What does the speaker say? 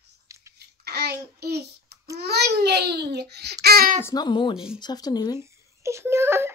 And it's morning. It's not morning, it's afternoon. It's not.